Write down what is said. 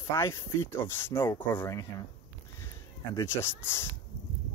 5 feet of snow covering him. And they just